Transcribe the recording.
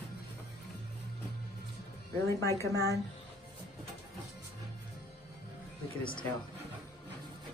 Really, Micah man? Look at his tail.